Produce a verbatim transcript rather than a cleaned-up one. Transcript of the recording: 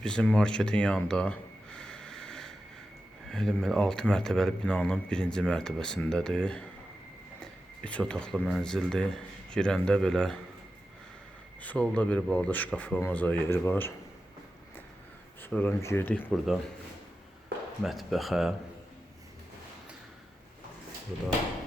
Bizim marketin yanında, deməli, altı mərtəbəli binanın birinci mərtəbəsindədir. Üç otaqlı mənzildir. Girəndə belə solda bir balaca şkafı, mağaza yeri var. Sonra girdik burada mətbəxə. Burada.